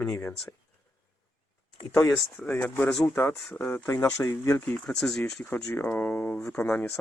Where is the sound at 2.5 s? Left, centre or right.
Left.